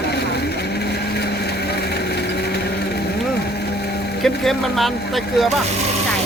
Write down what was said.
เค็มๆมันๆใส่เกลือป่ะ ใส่